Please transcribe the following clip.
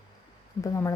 അപ്പോൾ നമ്മുടെ